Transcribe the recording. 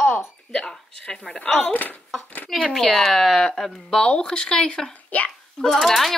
A. De A. Schrijf maar de A op. Nu heb je een bal geschreven. Ja. Goed gedaan,